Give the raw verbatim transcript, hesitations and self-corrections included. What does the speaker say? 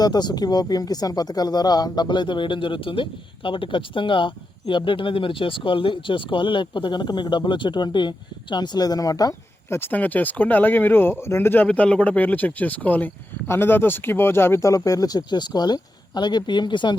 Annadata Sukhibhava, PM Kisan పథకాల ద్వారా డబ్బులు అయితే వేయడం జరుగుతుంది. కాబట్టి ఖచ్చితంగా ఈ అప్డేట్ అనేది మీరు చేసుకోవాలి చేసుకోవాలి. లేకపోతే కనుక మీకు డబ్బులు వచ్చేటువంటి ఛాన్స్ లేదనమాట. ఖచ్చితంగా చేసుకోండి. అలాగే మీరు రెండు జాబితాల్లో కూడా పేర్లు చెక్ చేసుకోవాలి. అన్నదాత సుఖీభవ జాబితాలో పేర్లు చెక్ చేసుకోవాలి. అలాగే పిఎం కిసాన్.